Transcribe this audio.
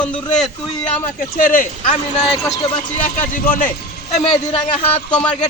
বন্ধু রে তুই আমাকে ছেড়ে, আমি না কষ্ট পাচ্ছি একা জীবনে। এ মেহেদি রাঙা হাত তোমার।